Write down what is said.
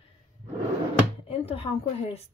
Inta waxaan ku haysta.